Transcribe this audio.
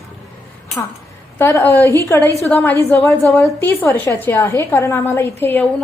हां, तर ही कढईसुद्धा माझी जवळजवळ 30 वर्षाची आहे, कारण आम्हाला इथे येऊन.